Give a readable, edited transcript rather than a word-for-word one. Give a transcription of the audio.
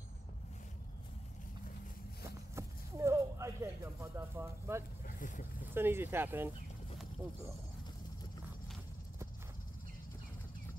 No, I can't jump out that far, but it's an easy tap in. We'll throw.